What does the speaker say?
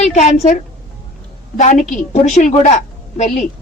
Cancer దానికి పురుషులు కూడా వెళ్ళి.